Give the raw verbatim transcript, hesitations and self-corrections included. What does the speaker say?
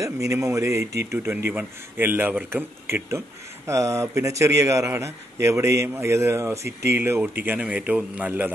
Minimum ഒരു eighty to twenty one എല്ലാവർക്കും കിട്ടും. പിന്നെ ചെറിയ കാറാണ്, എവിടെയും ഏത് സിറ്റിയിൽ ഓട്ടിക്കാനും ഏറ്റവും നല്ലതാണ്.